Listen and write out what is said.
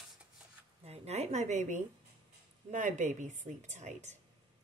Night night, my baby. My baby, sleep tight.